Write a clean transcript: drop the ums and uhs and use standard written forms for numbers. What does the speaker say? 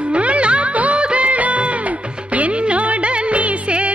நான் போகணும், என்னோட நீ.